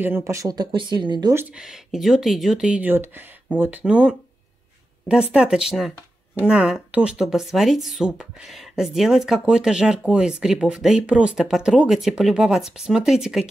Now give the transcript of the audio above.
Ну, пошел такой сильный дождь, идет и идет и идет. Вот, но достаточно на то, чтобы сварить суп, сделать какое-то жаркое из грибов, да и просто потрогать и полюбоваться. Посмотрите, какие.